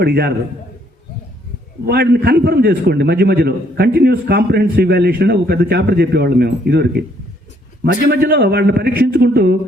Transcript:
వాడికి జారదు. వాడిని కన్ఫర్మ్ చేసుకోండి మధ్య మధ్యలో. Continuous comprehensive evaluation అని ఒక పెద్ద చాప్టర్ చెప్పేవాళ్ళు మేము ఇదివరకు. మధ్య మధ్యలో వాళ్ళని పరీక్షించుకుంటూ.